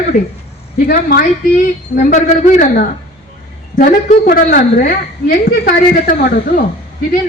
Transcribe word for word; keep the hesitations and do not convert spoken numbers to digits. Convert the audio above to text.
ಬಿಡಿ. ಈಗ ಮಾಹಿತಿ ಮೆಂಬರ್ಗಳಿಗೂ ಇರಲ್ಲ, ಜನಕ್ಕೂ ಕೊಡಲ್ಲ ಅಂದ್ರೆ ಹೆಂಗೆ ಕಾರ್ಯಗತ ಮಾಡೋದು? ಇದೇನ್?